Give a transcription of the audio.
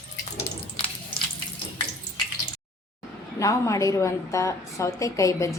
ನಾವು ಮಾಡಿರುವಂಥ ಸೌತೆಕಾಯಿ ಬಜ್ಜಿ.